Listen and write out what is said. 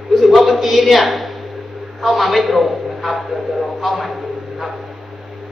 รู้สึกว่าเมื่อกี้เนี่ย เข้ามาไม่ตรงนะครับ เราจะลองเข้าใหม่ดูนะครับ